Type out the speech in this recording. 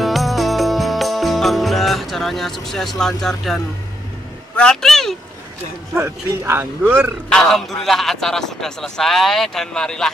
Alhamdulillah acaranya sukses, lancar dan berarti anggur. Alhamdulillah acara sudah selesai dan marilah.